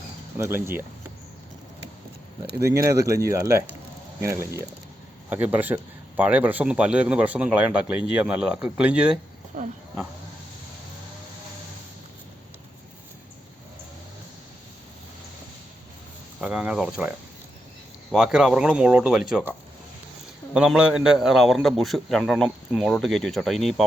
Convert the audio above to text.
ഒന്ന് ക്ലീൻ ചെയ്യാം. ഇതിങ്ങനെ ഇത് ക്ലീൻ ചെയ്താൽ അല്ലേ, ഇങ്ങനെ ക്ലീൻ ചെയ്യാം. ബാക്കി ബ്രഷ്, പഴയ ബ്രഷൊന്നും പല്ല് തേക്കുന്ന ബ്രഷൊന്നും കളയണ്ട, ക്ലീൻ ചെയ്യാൻ നല്ലതാണ്. ക്ലീൻ ചെയ്തേ. ആ, അതൊക്കെ അങ്ങനെ തുടച്ച് കളയാം. ബാക്കി റബ്ബറും കൂടെ മുകളിലോട്ട് വലിച്ചു വെക്കാം. അപ്പോൾ നമ്മൾ എന്റെ റബ്ബറിന്റെ ബുഷ് രണ്ടെണ്ണം മുകളിലോട്ട് കയറ്റി വെച്ചോട്ടോ. ഇനി.